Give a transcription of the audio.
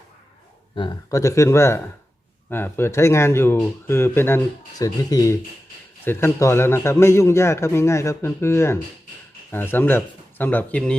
ก็จะขึ้นว่า เปิดใช้งานอยู่คือเป็นอันเสร็จพิธี เสร็จขั้นตอนแล้วนะครับ ไม่ยุ่งยากครับง่ายๆครับเพื่อนๆสำหรับคลิปนี้